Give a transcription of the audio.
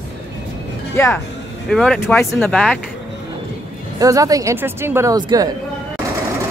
Yeah, we rode it twice in the back. It was nothing interesting, but it was good.